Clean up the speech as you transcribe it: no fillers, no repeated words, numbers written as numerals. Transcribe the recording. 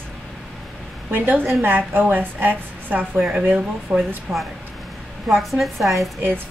Windows and Mac OS X software available for this product. Approximate size is